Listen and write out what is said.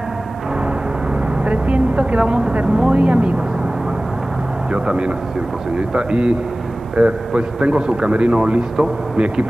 Presiento que vamos a ser muy amigos. Yo también así siento, señorita. Y pues tengo su camerino listo. Mi equipo.